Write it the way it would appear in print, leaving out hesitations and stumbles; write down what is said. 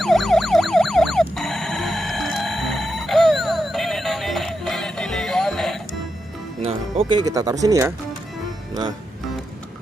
Nah, oke, kita taruh sini ya. Nah.